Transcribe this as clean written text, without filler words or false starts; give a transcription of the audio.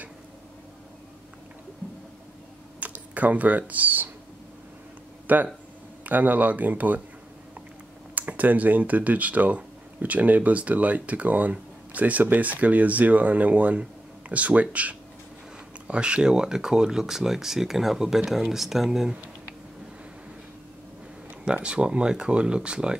Converts that analog input, turns it into digital, which enables the light to go on. So it's basically a 0 and a 1, a switch. I'll share what the code looks like so you can have a better understanding. That's what my code looks like.